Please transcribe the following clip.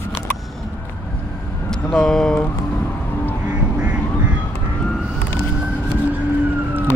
Hello.